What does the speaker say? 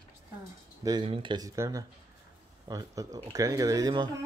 Šta? Da vidim, Minka, jesi spremna? Okreni ga da vidimo.